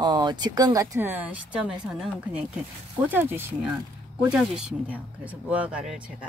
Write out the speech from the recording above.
지금 같은 시점에서는 그냥 이렇게 꽂아주시면 돼요. 그래서 무화과를 제가